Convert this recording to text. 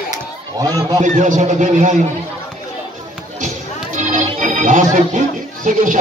On the jersey number 29. Last 15 seconds.